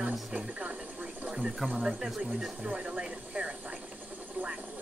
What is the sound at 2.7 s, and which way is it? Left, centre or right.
Speech, right.